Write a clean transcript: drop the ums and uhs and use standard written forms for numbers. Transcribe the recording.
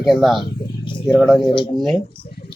కింద తిరగడం జరుగుతుంది.